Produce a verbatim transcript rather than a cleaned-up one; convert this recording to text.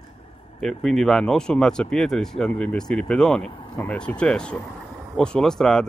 E quindi vanno o sul marciapiede rischiando di investire i pedoni, come è successo, o sulla strada.